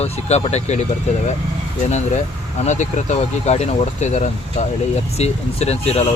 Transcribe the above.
ಸಿಕ್ಕಾಪಟ್ಟೆ ಕೇಳಿ ಬರ್ತಿದ್ದಾವೆ. ಏನಂದರೆ ಅನಧಿಕೃತವಾಗಿ ಗಾಡಿನ ಓಡಿಸ್ತಿದ್ದಾರೆ ಅಂತ ಹೇಳಿ, FC insurance ಇರಲ್ಲ.